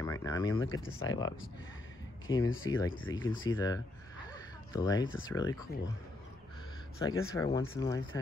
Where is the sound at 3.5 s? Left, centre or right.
Centre.